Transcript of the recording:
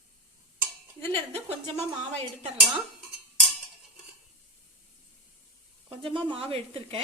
இதிலிருந்து கொஞ்சமாக மாவை எடுத்துடலாம். கொஞ்சமாக மாவு எடுத்திருக்கேன்.